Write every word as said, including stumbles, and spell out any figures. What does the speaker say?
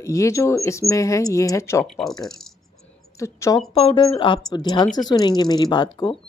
ये जो इसमें है ये है चॉक पाउडर। तो चॉक पाउडर आप ध्यान से सुनेंगे मेरी बात को।